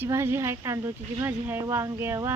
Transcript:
भाजी आहे, तांदूळची भाजी आहे, वांगे.